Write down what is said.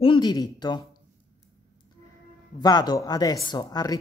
Un diritto. Vado adesso a